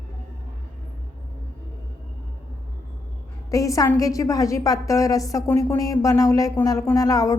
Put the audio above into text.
तर ही सांडग्याची भाजी पातळ रस्सा कोणी कोणी बनवलं आहे, कुणाला कुणाला आवडतो.